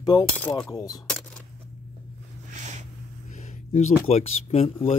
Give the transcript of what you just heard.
Belt buckles. These look like spent lead.